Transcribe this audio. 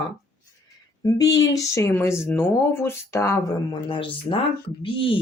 Більший, ми знову ставимо наш знак.